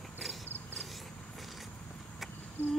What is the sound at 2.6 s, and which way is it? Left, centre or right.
Humming, left.